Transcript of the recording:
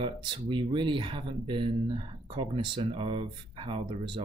But we really haven't been cognizant of how the results.